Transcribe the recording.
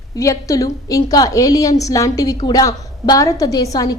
వ్యక్తులు ఇంకా ఏలియన్స్ లాంటివి కూడా భారతదేశానికి.